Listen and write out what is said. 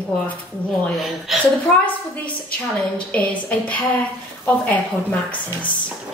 Worthwhile. So the price for this challenge is a pair of AirPod Maxes.